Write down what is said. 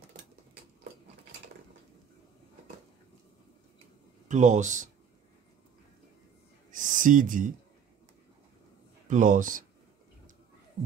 Plus CD plus.